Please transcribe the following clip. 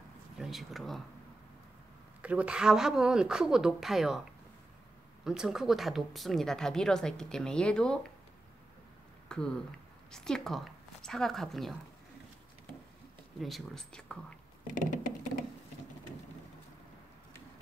이런 식으로. 그리고 다 화분 크고 높아요. 엄청 크고 다 높습니다. 다 밀어서 했기 때문에. 얘도 그 스티커 사각 화분이요. 이런 식으로 스티커.